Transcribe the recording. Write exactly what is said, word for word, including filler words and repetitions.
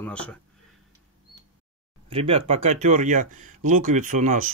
Наша. Ребят, пока тер я луковицу нашу.